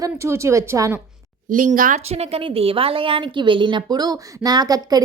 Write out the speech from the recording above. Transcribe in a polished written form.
చూచి వచ్చాను. లింగార్చనకని దేవాలయానికి వెళ్ళినప్పుడు నాకక్కడి